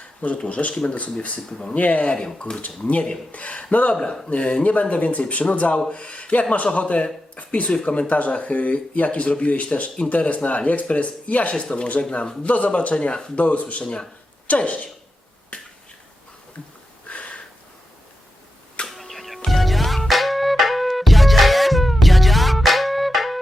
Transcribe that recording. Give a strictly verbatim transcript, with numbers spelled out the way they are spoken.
Może tu orzeszki będę sobie wsypywał. Nie wiem, kurczę, nie wiem. No dobra, nie będę więcej przynudzał. Jak masz ochotę, wpisuj w komentarzach, jaki zrobiłeś też interes na AliExpress. Ja się z Tobą żegnam. Do zobaczenia, do usłyszenia. Cześć! Dziadzia? Dziadzia jest? Dziadzia?